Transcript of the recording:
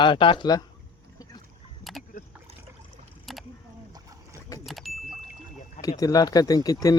टाकला. किती लाटका ते किती.